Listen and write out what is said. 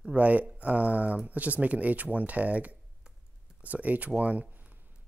Write, let's just make an h1 tag. So h1.